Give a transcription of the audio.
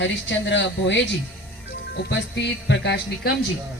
हरिश्चंद्र भोयेजी, उपस्थित प्रकाश निकमजी.